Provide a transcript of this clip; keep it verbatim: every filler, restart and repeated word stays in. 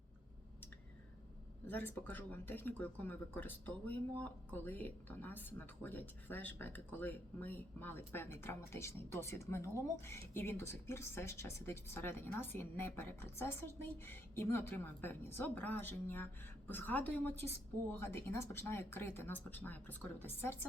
Зараз покажу вам техніку, яку ми використовуємо, коли до нас надходять флешбеки, коли ми мали певний травматичний досвід в минулому, і він до сих пір все ще сидить всередині нас, він не перепроцесений, і ми отримуємо певні зображення, згадуємо ті спогади, і нас починає крити, нас починає прискорювати серце.